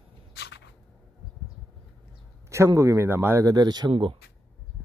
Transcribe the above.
천국입니다. 말 그대로 천국.